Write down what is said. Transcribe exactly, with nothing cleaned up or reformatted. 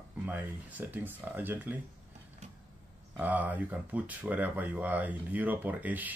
My settings urgently. Uh, you can put wherever you are in Europe or Asia.